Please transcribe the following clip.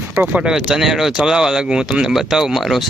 ફટોફટ હવે ચનેડો ચલાવવા લાગુ, હું તમને બતાવું મારો.